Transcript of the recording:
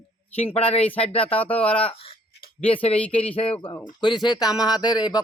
সিংপাড়ার এই সাইডটা তাও তো ওরা বিএসএফ এই করেছে। তা আমাদের এই।